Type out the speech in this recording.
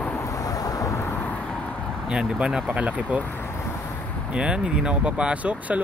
Yan, di ba? Napakalaki po. Yan, hindi na ako papasok sa loob.